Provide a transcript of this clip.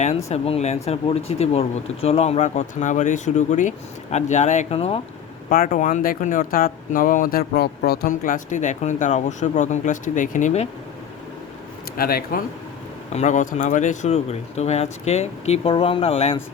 Lens এবং লেন্সের পরিচিতি পড়ব। তো চলো আমরা কথা না বাড়িয়ে শুরু করি। আর যারা এখনও পার্ট 1 দেখোনি, অর্থাৎ নবম অধ্যায়ের প্রথম ক্লাসটি দেখোনি, তারা অবশ্যই প্রথম ক্লাসটি দেখে নেবে। আর এখন আমরা কথা না বাড়িয়ে শুরু করি। তো ভাই আজকে কি পড়বো আমরা? লেন্স।